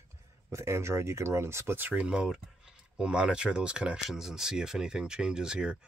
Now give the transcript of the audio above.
With Android, you can run in split screen mode. We'll monitor those connections and see if anything changes here.